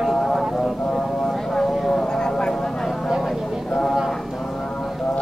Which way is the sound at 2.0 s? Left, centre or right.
Centre.